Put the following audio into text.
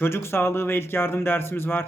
Çocuk sağlığı ve ilk yardım dersimiz var.